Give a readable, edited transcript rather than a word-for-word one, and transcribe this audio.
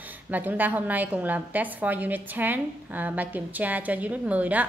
Và chúng ta hôm nay cùng làm test for unit 10, bài kiểm tra cho unit 10 đó.